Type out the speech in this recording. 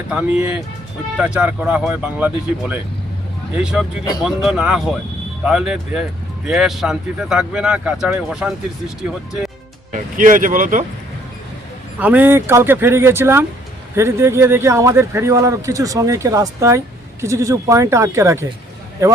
থামিয়ে অত্যাচার করা হয় বাংলাদেশি বলে। এইসব যদি বন্ধ না হয় তাহলে দেশ শান্তিতে থাকবে না, কাছাড়ে অশান্তির সৃষ্টি হচ্ছে। কি হয়েছে বলো তো? আমি কালকে ফেরি গেছিলাম, ফেরিতে গিয়ে দেখি আমাদের ফেরিওয়ালার কিছু সঙ্গীকে রাস্তায় কিছু কিছু পয়েন্টে আটকে রাখে। এবার।